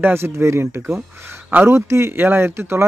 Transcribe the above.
Acid வேரியண்ட்டுக்கும் 67,900.